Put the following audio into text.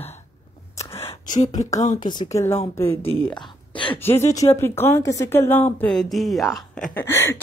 Tu es plus grand que ce que l'on peut dire. Jésus, tu es plus grand que ce que l'on peut dire.